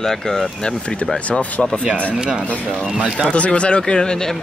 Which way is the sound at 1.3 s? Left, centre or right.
Left.